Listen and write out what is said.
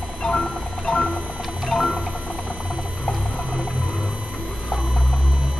(no speech)